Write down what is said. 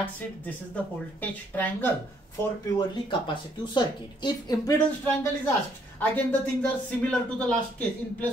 That's it. This is the voltage triangle for purely capacitive circuit. If impedance triangle is asked, again the things are similar to the last case. In place